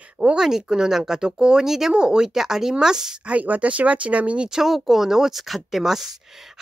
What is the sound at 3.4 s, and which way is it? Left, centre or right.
Speech, right.